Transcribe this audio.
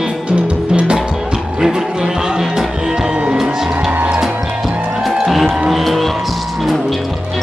We would cry over if we lost you.